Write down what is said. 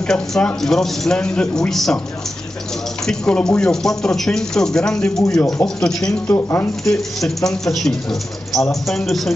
400, grosse blinde 800. Piccolo buio 400, grande buio 800, ante 75. À la fin de